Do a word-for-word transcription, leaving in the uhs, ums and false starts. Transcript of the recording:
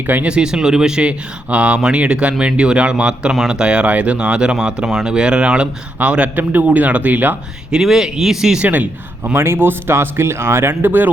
കഴിഞ്ഞ സീസണിൽ ഒരുപക്ഷെ ആ, മണി എടുക്കാൻ വേണ്ടി ഒരാൾ മാത്രമാണ് തയ്യാറായത്, നാദിറ മാത്രമാണ്. വേറൊരാളും ആ ഒരു അറ്റംപ്റ്റ് കൂടി നടത്തിയില്ല. എനിവേ, ഈ സീസണിൽ മണി ബോസ് ടാസ്കിൽ ആ, രണ്ട് പേർ.